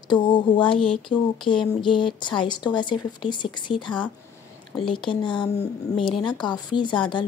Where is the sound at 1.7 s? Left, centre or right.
Centre.